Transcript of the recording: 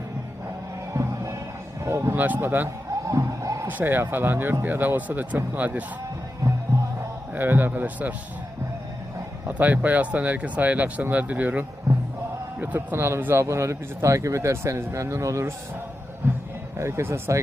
Olgunlaşmadan kışa yakalanıyor ya da olsa da çok nadir. Evet arkadaşlar. Hatay Payas'tan herkese hayırlı akşamlar diliyorum. YouTube kanalımıza abone olup bizi takip ederseniz memnun oluruz. Herkese saygı.